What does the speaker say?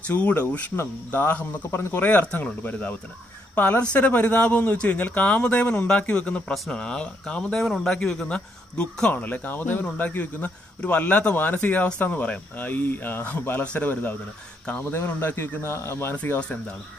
ചൂട്, ഉഷ്ണം, ദാഹം എന്നൊക്കെ പറഞ്ഞ് കുറേ അർത്ഥങ്ങളുണ്ട് പരിതാപത്തിന്. അപ്പൊ അലർശര പരിതാപം എന്ന് വെച്ച് കഴിഞ്ഞാൽ കാമദേവൻ ഉണ്ടാക്കി വെക്കുന്ന പ്രശ്നമാണ്. ആ കാമദേവൻ ഉണ്ടാക്കി വെക്കുന്ന ദുഃഖമാണ്, അല്ലെ? കാമദേവൻ ഉണ്ടാക്കി വെക്കുന്ന ഒരു വല്ലാത്ത മാനസികാവസ്ഥ എന്ന് പറയാം. ഈ അലർശര പരിതാപത്തിന് കാമദേവൻ ഉണ്ടാക്കി വെക്കുന്ന മാനസികാവസ്ഥ എന്താണ്?